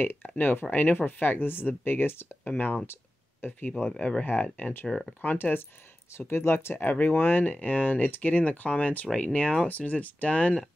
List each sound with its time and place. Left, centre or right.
0.0 s speech: left
2.5 s speech: left
2.9 s a sound: left
3.9 s speech: centre
4.2 s speech: left
4.8 s speech: centre
5.2 s speech: left
6.1 s speech: left